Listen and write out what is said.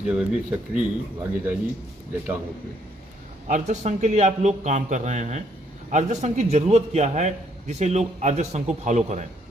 मैं भी सक्रिय भागीदारी लेता हूँ उसमें। अर्जक संघ के लिए आप लोग काम कर रहे हैं, अर्जक संघ की जरूरत क्या है जिसे लोग अर्जक संघ को फॉलो करें?